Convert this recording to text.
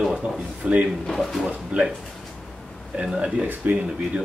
Was not inflamed, but it was black. And I did explain in the video.